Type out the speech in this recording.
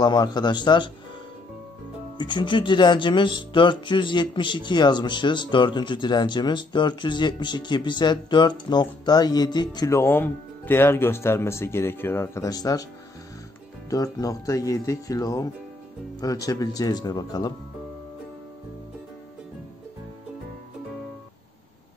Arkadaşlar. Üçüncü direncimiz 472 yazmışız. Dördüncü direncimiz 472 bize 4.7 kilo ohm değer göstermesi gerekiyor arkadaşlar. 4.7 kilo ohm ölçebileceğiz mi bakalım.